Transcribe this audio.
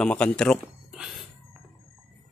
Makan teruk.